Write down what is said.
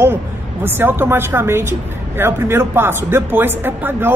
Você automaticamente é o primeiro passo. Depois é pagar.